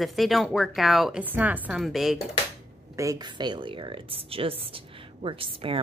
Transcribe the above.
If they don't work out, it's not some big, big failure. It's just we're experimenting.